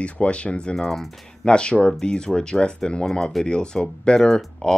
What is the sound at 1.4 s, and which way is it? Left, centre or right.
Speech, centre.